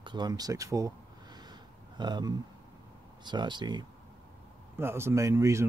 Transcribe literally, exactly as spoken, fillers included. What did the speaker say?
'cause I'm six four. Um, so actually that was the main reason.